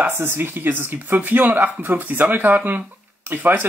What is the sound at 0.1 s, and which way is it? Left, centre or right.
Speech, right.